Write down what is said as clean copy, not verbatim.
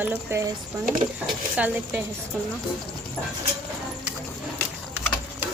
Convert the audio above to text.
కలుపు వేసుకొని కలిపేసుకుందాం.